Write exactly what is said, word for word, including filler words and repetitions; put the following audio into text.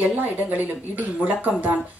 எல்லா இடங்களிலும் இடி முழக்கம்தான்.